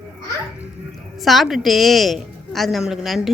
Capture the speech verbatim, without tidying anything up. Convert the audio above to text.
சாப்பிட்டுட்டு அது நம்மளுக்கு நன்றி.